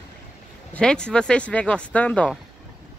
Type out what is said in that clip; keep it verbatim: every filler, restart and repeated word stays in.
Gente, se você estiver gostando, ó,